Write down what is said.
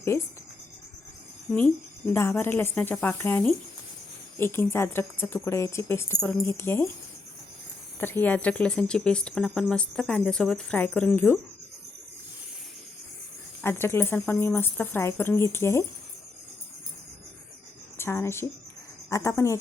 Paste. मी 10-12 लसणाच्या पाकळ्या आणि 1 इंच अद्रकचा तुकडा याची पेस्ट करून घेतली आहे. तर ही अद्रक लसूणची पेस्ट पण आपण मस्त कांद्यासोबत फ्राय करून घेऊ. अद्रक लसूण पण मी मस्त फ्राय करून घेतली आहे छान अशी. आता आपण.